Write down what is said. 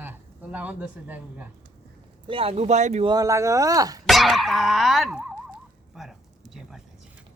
તો લાવો 10,000 રૂપિયા. એટલે આગુભાઈ બીવા લાગે. તાન બરાબર, જય માતાજી.